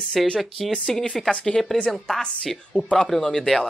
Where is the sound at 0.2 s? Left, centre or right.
Centre.